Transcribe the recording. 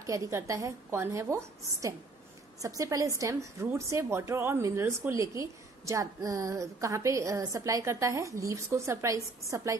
Carry करता है। कौन है वो? स्टेम। सबसे पहले स्टेम रूट से वाटर और मिनरल्स को लेके कहाँ पे सप्लाई करता है? लीव्स को सप्लाई।